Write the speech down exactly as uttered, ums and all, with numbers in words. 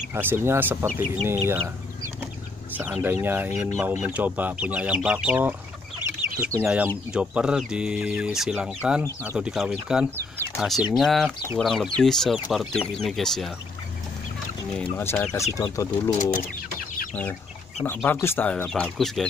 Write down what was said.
Hasilnya seperti ini ya. Seandainya ingin mau mencoba punya ayam bakok, terus punya ayam joper, disilangkan atau dikawinkan, hasilnya kurang lebih seperti ini guys ya. Ini makanya saya kasih contoh dulu. Eh, kena bagus tak ya? Bagus guys.